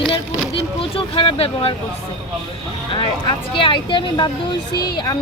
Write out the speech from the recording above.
দিনের পর দিন প্রচুর খারাপ ব্যবহার করছে। আর আজকে আইতে আমি বাধ্য হয়েছি। আমি।